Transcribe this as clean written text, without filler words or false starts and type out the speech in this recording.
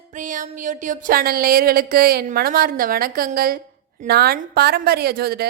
பிரியம் YouTube channel நேயர்களுக்கு என் மனமார்ந்த வணக்கங்கள். நான் பாரம்பரிய ஜோதிடர்.